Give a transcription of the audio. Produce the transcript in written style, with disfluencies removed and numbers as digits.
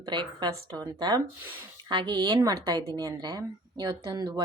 Breakfast ಅಂತ. ಹಾಗೆ ಏನು ಮಾಡ್ತಾಯಿದ್ದೀನಿ ಅಂದರೆ, ಇವತ್ತೊಂದು.